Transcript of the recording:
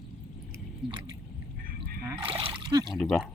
O, di ba?